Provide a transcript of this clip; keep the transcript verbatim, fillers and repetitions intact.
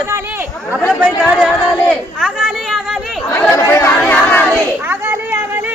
ఆగాలి. అబలపై దాడి ఆగాలి. ఆగాలి, ఆగాలి, ఆగాలి, ఆగాలి.